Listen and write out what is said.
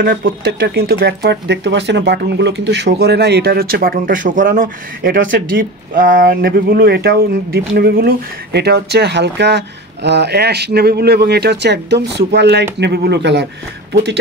প্রত্যেকটা কিন্তু ব্যাকপার্ট দেখতে পাচ্ছেন, বাটনগুলো কিন্তু শো করে না, এটার হচ্ছে বাটনটা শো করানো। এটা হচ্ছে deep navy blue, এটাও deep navy blue, এটা হচ্ছে হালকা ash navy blue এবং এটা হচ্ছে একদম super light navy blue colour. প্রতিটা।